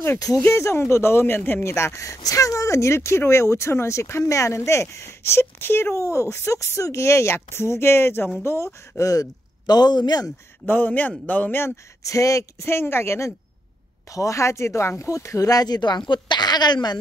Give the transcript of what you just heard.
흙을 2개 정도 넣으면 됩니다. 창흙은 1kg에 5,000원씩 판매하는데 10kg 쑥쑥이에 약 2개 정도 넣으면 제 생각에는 더하지도 않고 덜하지도 않고 딱 알맞는.